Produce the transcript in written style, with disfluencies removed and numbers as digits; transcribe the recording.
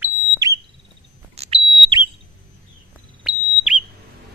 (no speech)